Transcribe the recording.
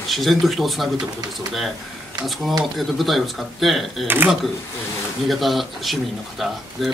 自然と人をつなぐってことですので、あそこの舞台を使って、うまく、新潟市民の方で。